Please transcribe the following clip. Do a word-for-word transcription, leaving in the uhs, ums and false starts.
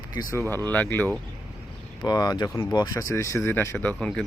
কিছু ভালো লাগলেও যখন বর্ষা সিজন আসে তখন কিন্তু।